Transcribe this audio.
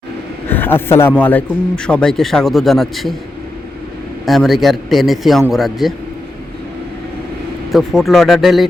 আসসালামু আলাইকুম, সবাইকে স্বাগত জানাচ্ছি আমেরিকার টেনেসি অঙ্গরাজ্যে। তো ফোর্ট লডারডেল।